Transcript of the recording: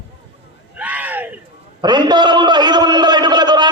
రెండో రౌండ్ 500 అడుగుల దూరాన్ని.